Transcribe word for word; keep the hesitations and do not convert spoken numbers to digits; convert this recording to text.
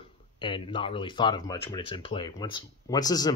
and not really thought of much when it's in play. Once, once this is in